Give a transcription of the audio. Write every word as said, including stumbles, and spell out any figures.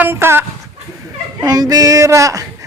Bangka. Ang bira.